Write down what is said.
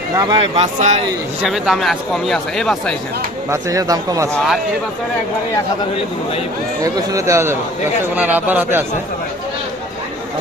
না ভাই, বাচ্চা হিসাবে দামে আজ কমই আছে, এই বাচ্চা হিসাবে। বাচ্চা হিসেবে দাম কম আছে। আর এই বাচ্চাটা একবারে 1000 হলে দিব ভাই, 21। 21 হলে দেওয়া যাবে। দর্শক, ওনার আব্বার হাতে আছে।